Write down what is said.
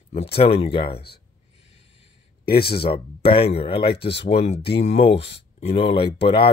I'm telling you guys, this is a banger. I like this one the most, you know, like, but